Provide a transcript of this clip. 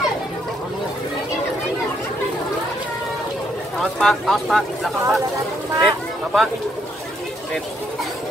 Awas Pak, belakang Pak. Bapak. Beb.